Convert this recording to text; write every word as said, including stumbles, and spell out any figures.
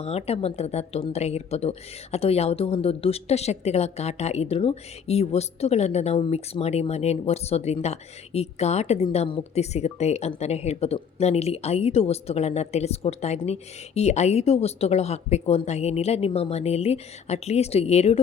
ಮಾಟ ಮಂತ್ರದ ತೊಂದರೆ ಇರ್ಬೋದು, ಅಥವಾ ಯಾವುದೋ ಒಂದು ದುಷ್ಟ ಶಕ್ತಿಗಳ ಕಾಟ ಇದ್ರೂ ಈ ವಸ್ತುಗಳನ್ನು ನಾವು ಮಿಕ್ಸ್ ಮಾಡಿ ಮನೆ ಒರೆಸೋದ್ರಿಂದ ಈ ಕಾಟದಿಂದ ಮುಕ್ತಿ ಸಿಗುತ್ತೆ ಅಂತಲೇ ಹೇಳ್ಬೋದು. ನಾನಿಲ್ಲಿ ಐದು ವಸ್ತುಗಳನ್ನು ತಿಳಿಸ್ಕೊಡ್ತಾ ಇದ್ದೀನಿ. ಈ ಐದು ವಸ್ತುಗಳು ಹಾಕಬೇಕು ಅಂತ ಏನಿಲ್ಲ, ನಿಮ್ಮ ಮನೆಯಲ್ಲಿ ಅಟ್ಲೀಸ್ಟ್ ಎರಡು.